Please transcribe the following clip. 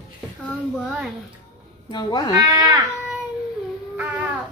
Ngon quá. Ngon quá hả?